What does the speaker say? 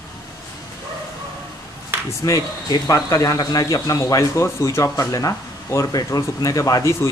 इसमें एक बात का ध्यान रखना है कि अपना मोबाइल को स्विच ऑफ कर लेना और पेट्रोल सूखने के बाद ही स्विच।